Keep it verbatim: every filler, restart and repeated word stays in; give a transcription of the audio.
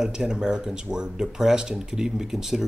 Out of ten Americans were depressed and could even be considered.